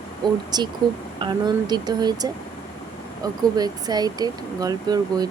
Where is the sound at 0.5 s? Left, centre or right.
Centre.